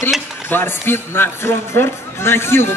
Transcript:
Барспин на frontboard, на heel.